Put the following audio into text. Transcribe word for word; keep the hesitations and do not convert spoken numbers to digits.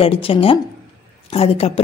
அடித்தேங்க. அதுக்கப்புறம்.